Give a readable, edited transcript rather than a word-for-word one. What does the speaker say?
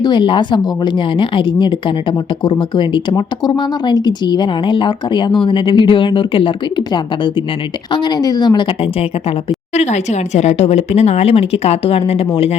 ഇതും എല്ലാ സംഭവങ്ങളും ഞാൻ അരിഞ്ഞെടുക്കാനായിട്ട് മുട്ടക്കുറുമക്ക് വേണ്ടിയിട്ട്. മുട്ടക്കുറുമ എന്ന് പറഞ്ഞാൽ എനിക്ക് ജീവനാണ്. എല്ലാവർക്കും അറിയാമെന്ന് തോന്നുന്നു. എന്റെ വീഡിയോ കണ്ടവർക്ക് എല്ലാവർക്കും എനിക്ക് ഭ്രാന്താണ് അത് തിന്നാനായിട്ട്. അങ്ങനെ എന്ത് ചെയ്തു, നമ്മൾ കട്ടൻ ചായയൊക്കെ തിളപ്പിച്ച് ഒരു കാഴ്ച കാണിച്ചു തരാം കേട്ടോ. വെളുപ്പിന് 4 മണിക്ക് കാത്തു കാണുന്ന എന്റെ മോള്. ഞാൻ